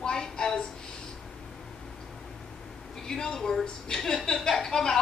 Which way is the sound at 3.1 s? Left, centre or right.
Centre.